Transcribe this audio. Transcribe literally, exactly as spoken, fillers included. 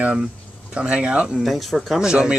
Um, come hang out and Thanks for coming. Show me.